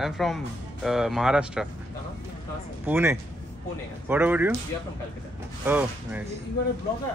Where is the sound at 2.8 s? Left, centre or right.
Centre.